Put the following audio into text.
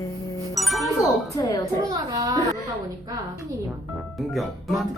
청소 업체예요. 코로나가 그러다 보니까 클리닝이 많아요. 환경.